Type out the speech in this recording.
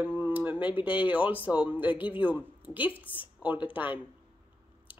Maybe they also give you gifts all the time.